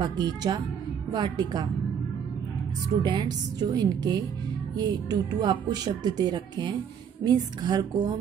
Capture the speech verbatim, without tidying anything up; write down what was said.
बगीचा, वाटिका। स्टूडेंट्स, जो इनके ये टू टू आपको शब्द दे रखे हैं, मीन्स घर को हम।